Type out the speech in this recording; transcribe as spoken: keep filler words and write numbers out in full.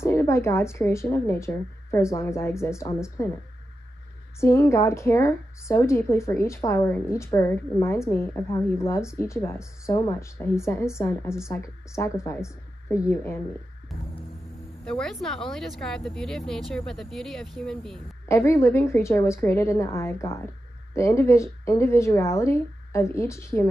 Fascinated by God's creation of nature for as long as I exist on this planet. Seeing God care so deeply for each flower and each bird reminds me of how he loves each of us so much that he sent his son as a sac- sacrifice for you and me. The words not only describe the beauty of nature, but the beauty of human beings. Every living creature was created in the eye of God. The individ- individuality of each human.